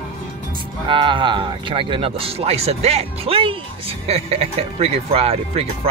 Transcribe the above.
Can I get another slice of that, please? Freaky Friday, Freaky Friday.